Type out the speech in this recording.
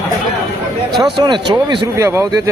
624 રૂપિયા ભાવ થયો છે.